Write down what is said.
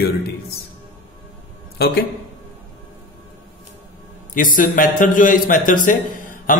Impurities. Okay, इस method जो है, इस मेथड से हम